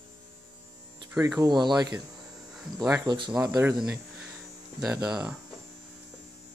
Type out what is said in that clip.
It's pretty cool. I like it. Black looks a lot better than that.